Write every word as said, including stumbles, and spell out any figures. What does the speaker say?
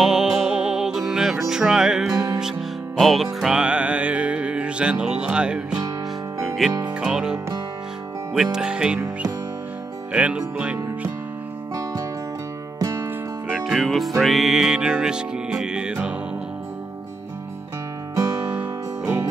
All the never triers, all the criers and the liars who get caught up with the haters and the blamers, for they're too afraid to risk it all. Oh.